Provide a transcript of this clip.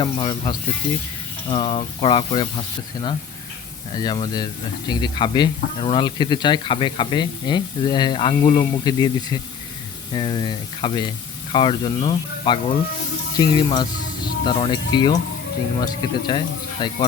ভাবে ভাজতেছি, কড়া করে ভাজতেছি না। এই যে আমাদের চিংড়ি খাবে, রোনাল খেতে চায়, খাবে খাবে, আঙ্গুলও মুখে দিয়ে দিছে, খাবে, খাওয়ার জন্য পাগল। চিংড়ি মাছ তার অনেক প্রিয়, চিংড়ি মাছ খেতে চায়, তাই।